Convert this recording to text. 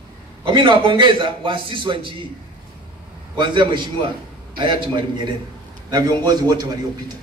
Kwa mimi nawapongeza waasisi wa nchi hii kuanzia Mheshimiwa hayati Mwalimu Nyerere na viongozi wote waliopita.